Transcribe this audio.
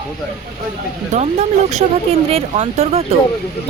দমদম লোকসভা কেন্দ্রের অন্তর্গত।